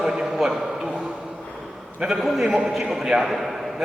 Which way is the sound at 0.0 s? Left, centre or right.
Centre.